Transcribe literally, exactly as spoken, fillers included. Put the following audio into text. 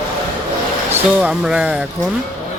So আমরা এখন।